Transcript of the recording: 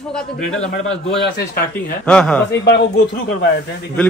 Bridal हमारे पास 2000 से starting है। हाँ। बस एक बार वो गो थ्रू करवाए थे।